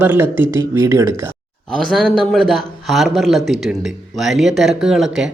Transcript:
ഹാർബറിലെത്തിയിട്ട് video എടുക്കുക. അവസാനം നമ്മളിതാ ഹാർബറിലെത്തിയിട്ടുണ്ട്. വലിയ തിരക്കുകളൊക്കെ.